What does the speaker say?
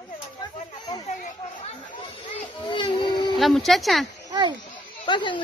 La muchacha. Ay, pasen.